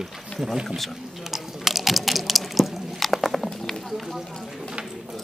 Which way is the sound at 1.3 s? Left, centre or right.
Centre.